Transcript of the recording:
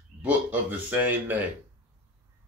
Book of the same name.